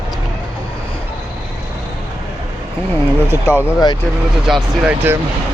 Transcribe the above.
এগুলো হচ্ছে trouser item, এগুলো হচ্ছে জার্সির আইটেম।